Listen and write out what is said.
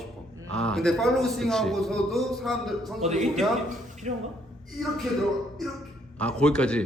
싶어. 아, 근데 팔로우 스윙 하고서도 사람들 선수들 근데 1대 보면 필요한가? 이렇게 들어 이렇게. 아, 거기까지.